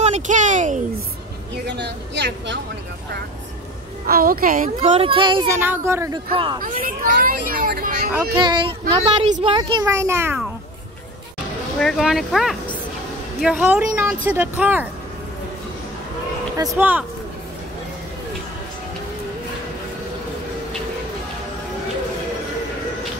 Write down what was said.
Going to K's. You're gonna, yeah, I don't want to go Crocs. Oh, okay. Go to K's and I'll go to the Crocs. Okay, well, you know where to find me. Okay. Nobody's working right now. We're going to Crocs. You're holding on to the cart. Let's walk.